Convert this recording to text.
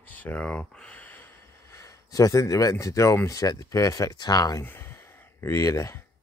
So I think they went into dormancy at the perfect time, really.